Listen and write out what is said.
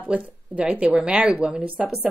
With, right, they were married women who slept with